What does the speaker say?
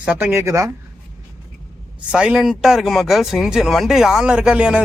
சத்தம் கேட்குதா? சைலண்ட்டாக இருக்குது மக்கள். இன்ஜின் வண்டி ஆனில் இருக்கா இல்லையானு.